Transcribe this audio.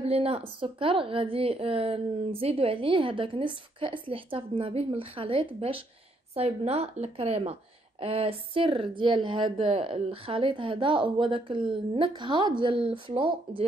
لينا السكر غادي نزيدو عليه هذاك نصف كاس اللي احتفظنا به من الخليط باش صايبنا الكريمة. السر ديال هذا الخليط هذا هو داك النكهة ديال ال flan.